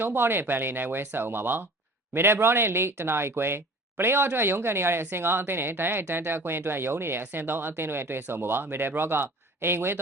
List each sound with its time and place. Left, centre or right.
0.0 s speech: right
2.1 s speech: right
7.3 s speech: right